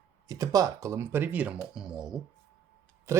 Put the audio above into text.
І тепер, коли ми перевіримо умову, 3